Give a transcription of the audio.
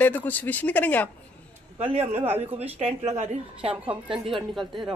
तो कुछ विश नहीं करेंगे आप? कल ही हमने भाभी को भी स्टेंट लगा दी, शाम को हम चंडीगढ़ निकलते हैं।